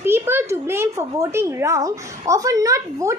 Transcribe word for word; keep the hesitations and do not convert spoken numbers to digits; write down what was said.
People to blame for voting wrong or for not voting.